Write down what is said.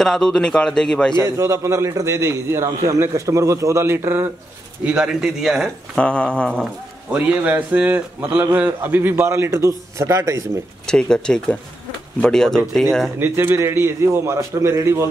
कितना दूध निकाल देगी भाई साहब? ये 14-15 लीटर दे देगी जी आराम से। हमने कस्टमर को 14 लीटर की गारंटी दिया है। हाँ। और ये वैसे मतलब अभी भी 12 लीटर दूध सटाट है इसमें। ठीक है, ठीक है, बढ़िया झोटी है। नीचे भी रेडी है जी, वो महाराष्ट्र में रेडी बोल।